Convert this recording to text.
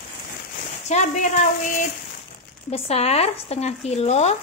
Cabai rawit besar setengah kilo.